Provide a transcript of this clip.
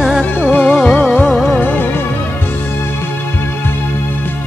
と。